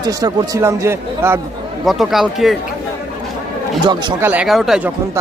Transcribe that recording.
চেষ্টা করছিলাম যে গতকালকে সকাল 11টায় যখন।